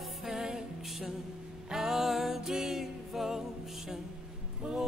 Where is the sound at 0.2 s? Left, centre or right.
Centre.